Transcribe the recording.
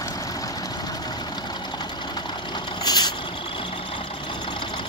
(no speech)